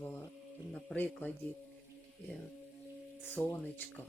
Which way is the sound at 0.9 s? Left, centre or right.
Left.